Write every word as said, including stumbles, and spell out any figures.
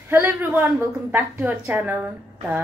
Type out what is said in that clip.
Hello everyone, welcome back to our channel.